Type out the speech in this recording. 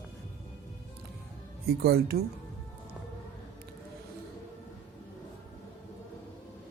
Equal to.